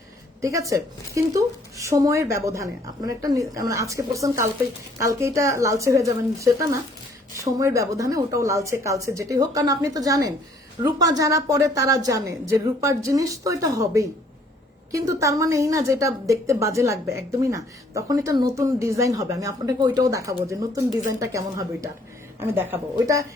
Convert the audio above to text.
ঠিক আছে? কিন্তু সময়ের ব্যবধানে আপনার একটা মানে আজকে পরছেন, কালকে কালকে এটা লালচে হয়ে যাবেন সেটা না, সময়ের ব্যবধানে ওটাও লালচে কালচে যেটাই হোক। কারণ আপনি তো জানেন, রূপা যারা পরে তারা জানে যে রূপার জিনিস তো এটা হবেই, কিন্তু তার মানে এই না যে এটা দেখতে বাজে লাগবে, একদমই না। তখন এটা নতুন ডিজাইন হবে, আমি আপনাকে ওইটাও দেখাবো যে নতুন ডিজাইনটা কেমন হবে, এটা আমি দেখাবো ওইটা।